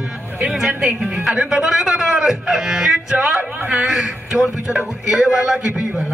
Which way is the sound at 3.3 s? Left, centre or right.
Right.